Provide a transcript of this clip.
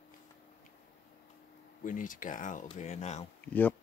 We need to get out of here now. Yep.